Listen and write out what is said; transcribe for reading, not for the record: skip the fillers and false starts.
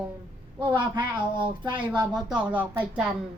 ว่าพระเอาออกใส่ว่าบ่ต้องหรอกไปจำ